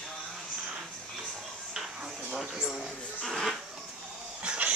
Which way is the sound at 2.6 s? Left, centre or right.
Centre.